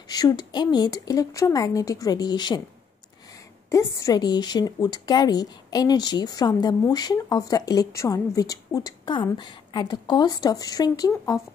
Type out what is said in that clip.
should emit electromagnetic radiation. This radiation would carry energy from the motion of the electron, which would come at the cost of shrinking of